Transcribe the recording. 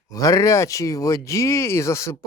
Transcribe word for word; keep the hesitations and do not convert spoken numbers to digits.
В гарячій воді і засипаємо.